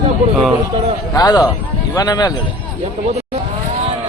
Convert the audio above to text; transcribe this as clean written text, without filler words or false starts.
కాదు, ఇవన్నీ మేలు.